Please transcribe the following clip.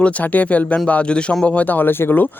ছাটিয়ে ফেলবেন বা যদি সম্ভব হয় তাহলে সেগুলো।